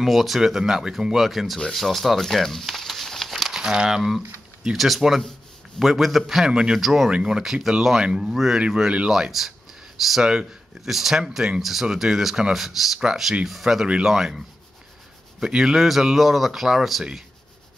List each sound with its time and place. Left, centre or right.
0.0 s speech: centre
1.7 s crumpling: centre
3.5 s speech: centre
6.5 s speech: centre
15.4 s speech: centre